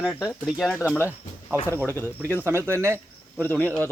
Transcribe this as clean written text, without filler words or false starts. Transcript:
പിടിക്കാനായിട്ട് നമ്മൾ അവസരം കൊടുക്കരുത്. പിടിക്കുന്ന സമയത്ത് തന്നെ ഒരു തുണി.